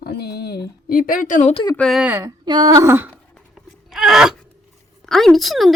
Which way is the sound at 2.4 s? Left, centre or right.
Right.